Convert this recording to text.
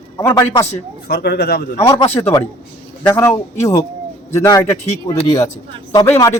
আমার বাড়ির পাশে, সরকারের কাছে আবেদন। আমার পাশে তো বাড়ি, দেখানো ই হোক যে না এটা ঠিক ওদের ইয়ে আছে, তবেই মাটি।